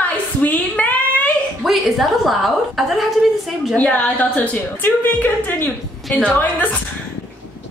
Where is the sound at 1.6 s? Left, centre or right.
Centre.